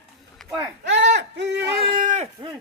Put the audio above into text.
ઓય.